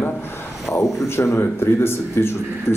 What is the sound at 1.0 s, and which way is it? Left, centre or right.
Speech, left.